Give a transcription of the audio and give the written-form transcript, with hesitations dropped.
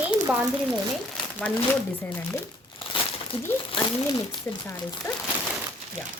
Same బాందినిలోనే one more design అండి. ఇది అన్ని మిక్స్డ్ సారీస్. యా.